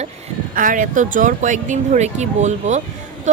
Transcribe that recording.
আর এত জ্বর কয়েকদিন ধরে কি বলবো। তো।